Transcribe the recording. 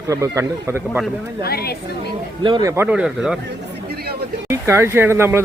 Club കണ്ട് പതുക്കെ പാട്ടും ഇല്ല പറയാം, പാട്ട് പാടി വരട്ടെ. ഈ കാഴ്ചയാണ് നമ്മൾ.